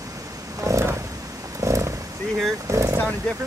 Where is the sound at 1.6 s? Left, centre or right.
Right.